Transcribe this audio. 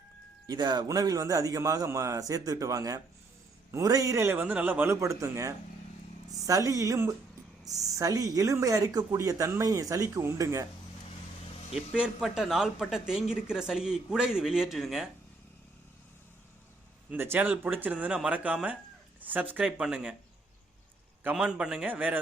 இதை உணவில் வந்து அதிகமாக சேர்த்துக்கிட்டு வாங்க. நுரையீரலை வந்து நல்லா வலுப்படுத்துங்க. சளி எலும்பை அரிக்கக்கூடிய தன்மை சளிக்கு உண்டுங்க. எப்பேற்பட்ட நாள்பட்ட தேங்கியிருக்கிற சளியை கூட இது வெளியேற்றிடுங்க. இந்த சேனல் பிடிச்சிருந்ததுன்னா மறக்காமல் சப்ஸ்கிரைப் பண்ணுங்கள், கமெண்ட் பண்ணுங்கள். வேறு.